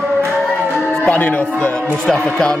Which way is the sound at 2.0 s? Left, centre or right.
Centre.